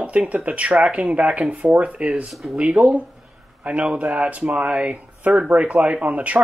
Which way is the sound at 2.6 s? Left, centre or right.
Right.